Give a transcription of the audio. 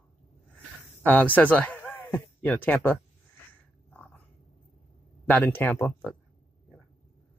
It says, you know, Tampa. Not in Tampa, but you know.